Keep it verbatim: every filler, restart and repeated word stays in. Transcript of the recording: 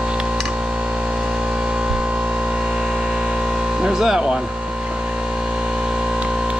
There's that one.